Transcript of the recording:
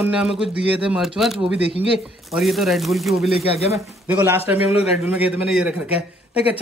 उनने हमें कुछ दिए थे मर्च वर्च, वो भी देखेंगे। और ये तो रेड बुल की वो भी लेके आ गया मैं। देखो लास्ट टाइम हम लोग रेड बुल में गए थे, मैंने ये रख रखा है, ठीक है।